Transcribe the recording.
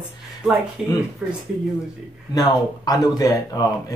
Black King for the eulogy. Now, I know that.